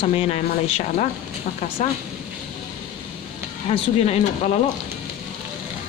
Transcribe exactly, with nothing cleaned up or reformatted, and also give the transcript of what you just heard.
Sameynayo male, insha Allah. Markaasa waxaan sugaynaa inuu qalalo.